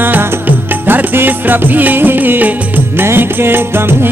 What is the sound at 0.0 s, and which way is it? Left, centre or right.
Music, right.